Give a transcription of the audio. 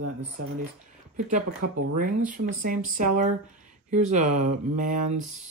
That in the 70s. Picked up a couple rings from the same seller. Here's a man's